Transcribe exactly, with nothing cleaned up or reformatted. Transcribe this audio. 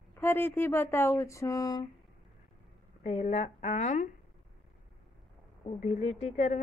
ફરીથી બતાવું છું. પહેલાં આમ ઊભી લીટી કરવાની.